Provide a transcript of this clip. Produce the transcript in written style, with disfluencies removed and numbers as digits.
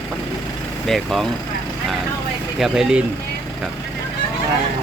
แม่ของ แก้วไพลินครับ